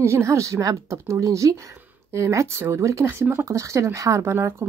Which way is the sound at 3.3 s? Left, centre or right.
Right.